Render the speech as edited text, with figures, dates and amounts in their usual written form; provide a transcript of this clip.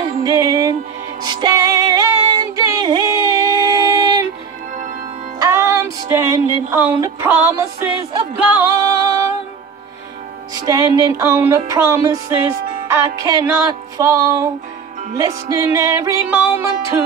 Standing, standing. I'm standing on the promises of God. Standing on the promises I cannot fall. Listening every moment to